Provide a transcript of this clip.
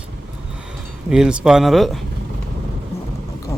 Wheel spanner.